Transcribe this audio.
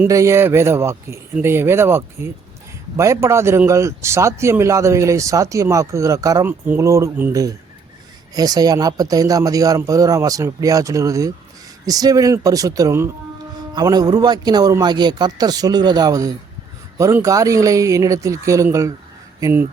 இன்றைய வேதவாக்கு. பயப்படாதிருங்கள், சாத்தியமில்லாதவைகளை சாத்தியமாக்குகிற கரம் உங்களோடு உண்டு. ஏசாயா 45ஆம் அதிகாரம் 11ஆம் வசனம் இப்படியாக சொல்கிறது: இஸ்ரவேலின் பரிசுத்தரும் அவனை உருவாக்கினவருமாகிய கர்த்தர் சொல்லுகிறதாவது, வருங்காரியங்களை என்னிடத்தில் கேளுங்கள், என்